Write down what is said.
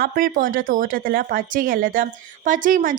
Apple போன்ற தோற்றத்தில் பச்சை அல்லது பச்சை மஞ்சள்.